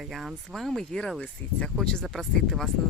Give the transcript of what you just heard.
З вами Віра Лисиця. Хочу запросити вас на